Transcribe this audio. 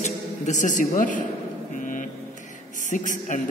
This is your 6 and